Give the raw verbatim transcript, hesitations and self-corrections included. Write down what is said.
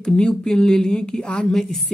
New pen ले लिए कि आज मैं इससे।